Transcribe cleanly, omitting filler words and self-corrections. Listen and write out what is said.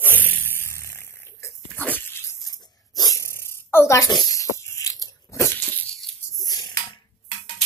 Oh gosh.